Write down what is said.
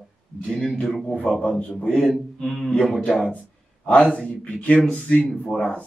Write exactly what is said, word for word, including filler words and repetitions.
Ndini ndiri kufa panzvimbo yeni? Mm. Yemutadzi. Hanzi he became sin for us.